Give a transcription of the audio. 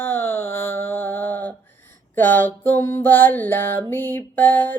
காக்கும் வல்ல மீட்பர்.